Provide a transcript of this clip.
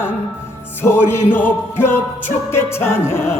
소리 높여 주께 찬양.